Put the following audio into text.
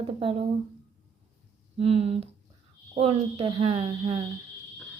পারো। হুম। কোনটা? হ্যাঁ হ্যাঁ।